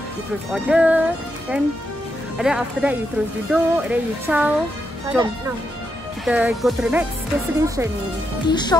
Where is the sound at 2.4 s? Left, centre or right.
Centre.